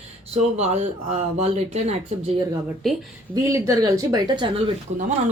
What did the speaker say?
So వాళ్ళు ఎట్లయినా accept చేయరు కాబట్టి వీళ్ళిద్దరు కలిసి బయట ఛానల్ పెట్టుకుందామని.